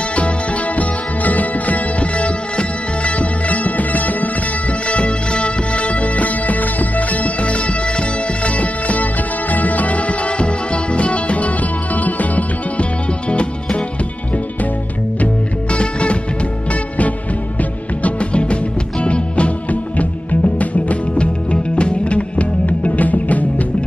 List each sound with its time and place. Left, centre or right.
0.7 s music: left
4.8 s music: left
13.3 s music: left
15.7 s music: left
17.6 s music: left